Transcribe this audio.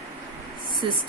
System.